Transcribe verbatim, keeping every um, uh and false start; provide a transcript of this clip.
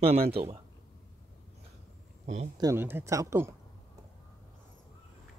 慢慢走吧。嗯，这个轮胎扎不动。